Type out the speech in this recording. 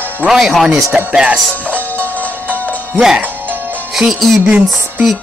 Raihan is the best. Yeah, she even speak